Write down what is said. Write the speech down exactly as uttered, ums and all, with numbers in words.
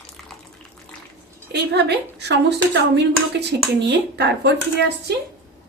এইভাবে সমস্ত চাউমিনগুলোকে ছেঁকে নিয়ে তারপর ফিরে আসছি।